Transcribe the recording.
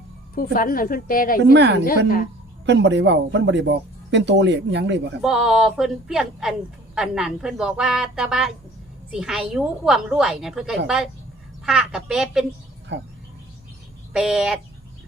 ผู้ฝันนั่นเพิ่นแปลได้ เพิ่นมานี่เพิ่น จังซี่เด้อค่ะ เพิ่นบ่ได้เว้าเพิ่นบ่ได้บอกเป็นตัวเลขอิหยังเลยบ่ครับ บ่เพิ่นเพียงอันนั้นเพิ่นบอกว่าแต่ว่าสิให้อยู่ความรวยเนี่ยเพิ่นก็ ครับ ว่าพระกับแปลเป็น ครับ 8